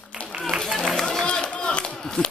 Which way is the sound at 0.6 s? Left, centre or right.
Centre.